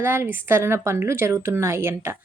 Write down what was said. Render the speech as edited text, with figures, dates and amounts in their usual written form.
విస్తరణ పనులు జరుగుతున్నాయి అంట.